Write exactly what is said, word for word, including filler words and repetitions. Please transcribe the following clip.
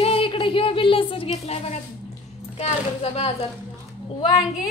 इकडे ह्यो बी लसूण घेतलाय बघा. कारगरचा बाजार. वांगी.